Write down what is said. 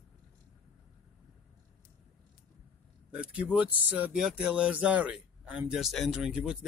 That kibbutz Beit Elazari. I'm just entering kibbutz.